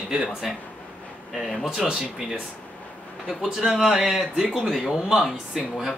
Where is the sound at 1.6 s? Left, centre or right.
Right.